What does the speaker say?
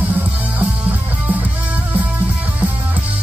(no speech)